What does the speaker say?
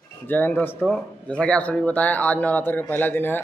जय हिंद दोस्तों, जैसा कि आप सभी को बताएं आज नवरात्र का पहला दिन है।